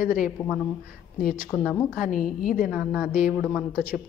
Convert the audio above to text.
రేపు మనం నేర్చుకుందాము. కానీ ఈ దినాన్న దేవుడు మనతో చెప్తున్న.